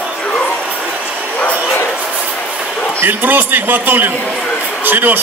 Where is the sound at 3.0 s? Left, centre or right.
Right.